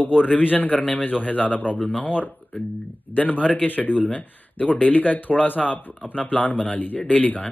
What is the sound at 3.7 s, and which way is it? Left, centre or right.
Speech, left.